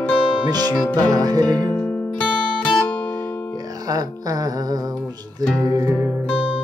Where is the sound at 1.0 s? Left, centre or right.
Right.